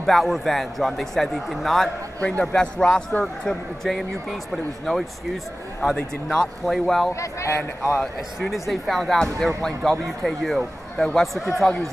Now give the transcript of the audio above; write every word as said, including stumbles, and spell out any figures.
About revenge. Um, they said they did not bring their best roster to J M U Beast, but it was no excuse. Uh, they did not play well, and uh, as soon as they found out that they were playing W K U, that Western Kentucky was